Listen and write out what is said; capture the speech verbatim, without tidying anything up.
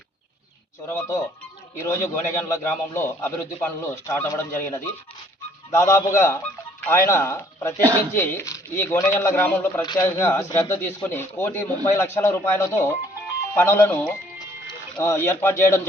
చొరవతో ఈరోజు గోనెగండ్ల గ్రామంలో అభివృద్ధి పనులు స్టార్ట్ అవ్వడం జరిగినది. దాదాపుగా ఆయన ప్రత్యేకించి ఈ గోనెగండ్ల గ్రామంలో ప్రత్యేకంగా శ్రద్ధ తీసుకుని కోటి ముప్పై లక్షల రూపాయలతో పనులను ఆ, ఏర్పాటు చేయడం.